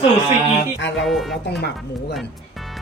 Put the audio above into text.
สู่ 4 EP อ่ะเราต้องหมักหมูกัน